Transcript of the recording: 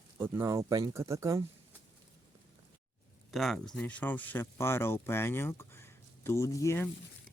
Одна опенька така. Так, знайшов ще пару опеньок. Тут є.